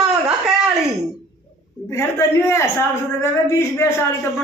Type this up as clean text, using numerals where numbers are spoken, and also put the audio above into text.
आवेगा कै आली? फिर तो न्यू है हिसाब से तो बेबे 20 बेस आली तो।